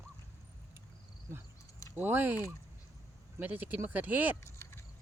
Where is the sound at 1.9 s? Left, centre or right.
Right.